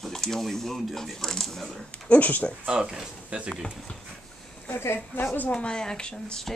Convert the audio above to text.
But if you only wound him, it brings another. Interesting. Oh, okay. That's a good concept. Okay, that was all my actions.